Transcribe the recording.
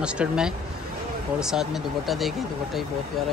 Mustard में, और साथ में दुपट्टा देखें, दुपट्टा भी बहुत प्यारा।